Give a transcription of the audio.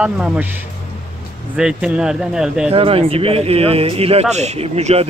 Zeytinlerden elde edilmesi Herhangi bir gerekiyor. ilaç mücadele.